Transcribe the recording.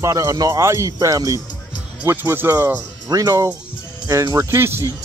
By the Anoa'i family, which was Reno and Rikishi.